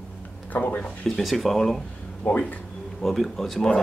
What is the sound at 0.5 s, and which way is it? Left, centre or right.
Speech, left.